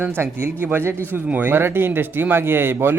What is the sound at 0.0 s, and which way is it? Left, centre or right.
A man's voice, right.